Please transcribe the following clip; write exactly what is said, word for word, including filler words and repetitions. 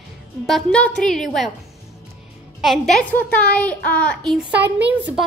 But not really well. And that's what I uh, inside means, but.